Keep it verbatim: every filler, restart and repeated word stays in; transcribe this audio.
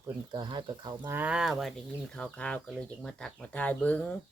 เพิ่นก็หาก็เข้ามาว่าได้ยินข่าวๆก็เลยจึงมาทักมาทายเบิ่ง.